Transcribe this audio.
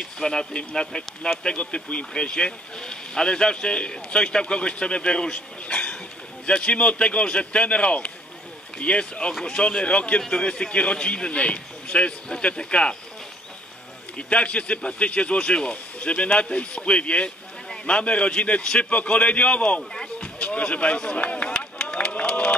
Na tego typu imprezie, ale zawsze coś tam kogoś chcemy wyróżnić. Zacznijmy od tego, że ten rok jest ogłoszony rokiem turystyki rodzinnej przez PTTK. I tak się sympatycznie złożyło, że my na tym spływie mamy rodzinę trzypokoleniową, proszę Państwa.